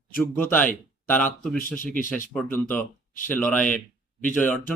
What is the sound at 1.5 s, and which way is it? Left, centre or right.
Speech, left.